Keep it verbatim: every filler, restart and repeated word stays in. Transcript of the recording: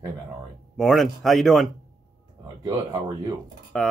Hey man, how are you? Morning. How you doing? Uh, good. How are you? Uh,